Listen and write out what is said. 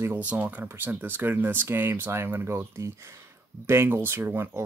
Eagles don't 100% this good in this game, so I am going to go with the Bengals here to win.